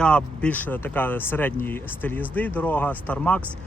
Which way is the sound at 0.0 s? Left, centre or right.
Centre.